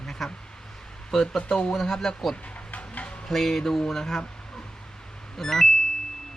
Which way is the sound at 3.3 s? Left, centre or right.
Centre.